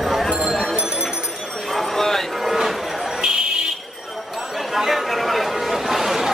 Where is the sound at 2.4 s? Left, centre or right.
Centre.